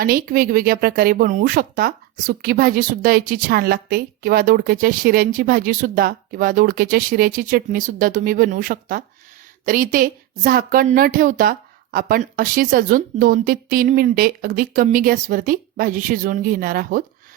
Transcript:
अनेक वेगवेगळ्या प्रकारे बनवू शकता. सुकी भाजीसुद्धा याची छान लागते किंवा दोडक्याच्या शिऱ्यांची भाजीसुद्धा किंवा दोडक्याच्या शिऱ्याची चटणीसुद्धा तुम्ही बनवू शकता. तर इथे झाकण न ठेवता आपण अशीच अजून 2 ते 3 मिनिटे अगदी कमी गॅसवरती भाजी शिजवून घेणार आहोत.